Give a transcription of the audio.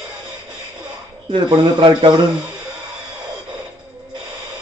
Se le pone otra al cabrón.